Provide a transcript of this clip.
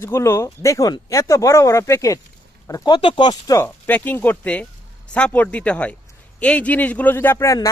গুলো দেখুন, এত বড় বড় প্যাকেট, মানে কত কষ্ট প্যাকিং করতে, সাপোর্ট দিতে হয়। এই জিনিসগুলো যদি আপনারা না